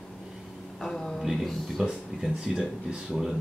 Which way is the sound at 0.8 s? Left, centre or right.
Centre.